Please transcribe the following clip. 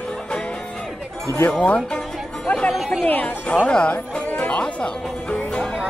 You get one? I got a finance. All right. Awesome.